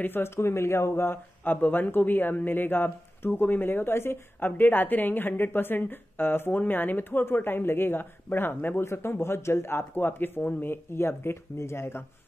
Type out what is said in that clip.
31 को भी मिल गया होगा, अब 1 को भी मिलेगा, 2 को भी मिलेगा। तो ऐसे अपडेट आते रहेंगे। 100% फ़ोन में आने में थोड़ा थोड़ा टाइम लगेगा, बट हाँ मैं बोल सकता हूँ बहुत जल्द आपको आपके फ़ोन में ये अपडेट मिल जाएगा।